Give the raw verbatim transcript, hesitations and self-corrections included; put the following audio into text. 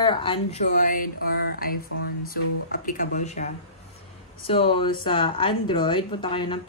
Android or iPhone. So, applicable siya. So, sa Android, punta kayo ng